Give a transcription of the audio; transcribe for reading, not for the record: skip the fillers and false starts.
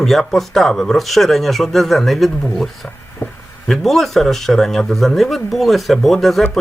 Я поставив, розширення ж ОДЗ не відбулося. Відбулося розширення ОДЗ? Не відбулося, бо ОДЗ.